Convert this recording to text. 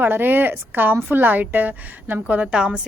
വളരെ കാംഫുള്ളായിട്ട് നമുക്കൊന്ന്.